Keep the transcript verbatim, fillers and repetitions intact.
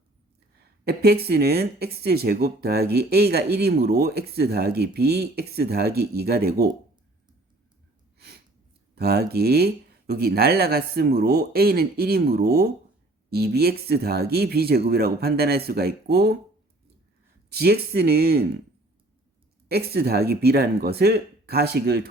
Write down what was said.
에프엑스는 x제곱 더하기 a가 일이므로 x 더하기 b, x 더하기 이가 되고 더하기 여기 날라갔으므로 a는 일이므로 이비엑스 더하기 b제곱이라고 판단할 수가 있고 지엑스는 x 더하기 b라는 것을 가식을.